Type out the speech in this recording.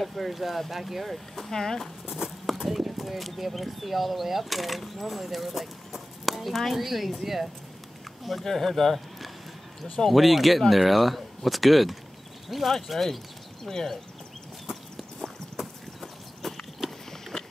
Cooper's backyard. Huh? I think it's weird to be able to see all the way up there. Normally there were like big trees. Pine trees. Yeah. Look at here, there. What are you getting there, Ella? What's good? He likes eggs. Look at it.